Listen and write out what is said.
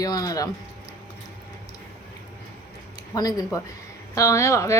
বানালাম অনেকদিন পর। অনেক আগে।